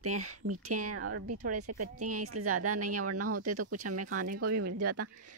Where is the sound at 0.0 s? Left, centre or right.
Right.